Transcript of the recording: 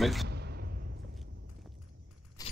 Mid.